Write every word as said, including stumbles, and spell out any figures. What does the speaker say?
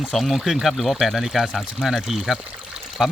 สองโมงครึ่งครับหรือว่าแปดนาฬิกาสามสิบห้านาทีครับ